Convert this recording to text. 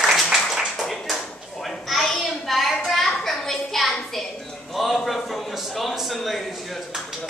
I am Barbara from Wisconsin. Barbara from Wisconsin, ladies and gentlemen.